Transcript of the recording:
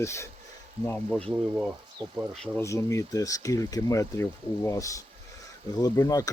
Нам важливо, по-перше, розуміти, скільки метрів у вас глибина.